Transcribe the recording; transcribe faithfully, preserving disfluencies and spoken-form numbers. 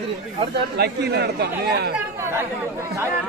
Lucky என்ன அர்த்தம்?